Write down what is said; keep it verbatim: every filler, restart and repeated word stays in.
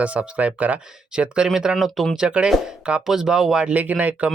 Subscribe करा. शेतकरी मित्रांनो, तुमच्याकडे कापूस भाव वाढले की नाही? कमी.